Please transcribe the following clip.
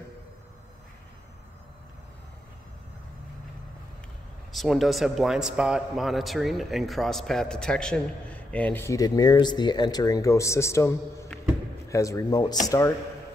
This one does have blind spot monitoring and cross path detection and heated mirrors. The enter and go system has remote start.